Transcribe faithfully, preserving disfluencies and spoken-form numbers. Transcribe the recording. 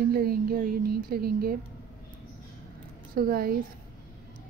लगेंगे और यूनिक लगेंगे। So guys.